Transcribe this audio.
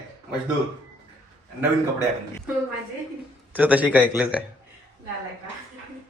मजदूर नवीन कपडे आणले. माझे. तर तशी काय ऐकलेच आहे. नालायका.